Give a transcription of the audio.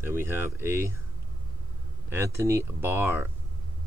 Then we have a Anthony Barr.